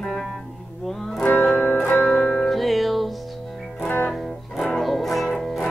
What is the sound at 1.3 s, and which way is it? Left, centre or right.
Music, left.